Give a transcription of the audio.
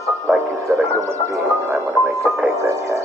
Like you said, a human being, and I'm going to make you take that chance.